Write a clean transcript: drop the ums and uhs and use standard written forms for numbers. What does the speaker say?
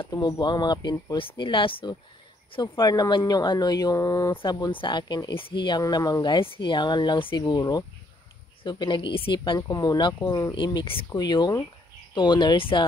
Tumubo ang mga pimples nila. So far naman yung ano, yung sabon sa akin is hiyang naman guys. Hiyangan lang siguro. So pinag-iisipan ko muna kung i-mix ko yung toner sa